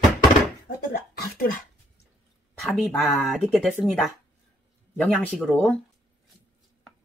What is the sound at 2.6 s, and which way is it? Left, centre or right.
Speech, centre.